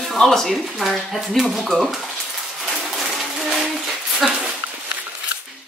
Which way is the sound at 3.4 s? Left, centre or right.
Centre.